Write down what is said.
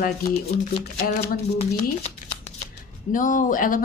Lagi untuk elemen bumi. No, elemen.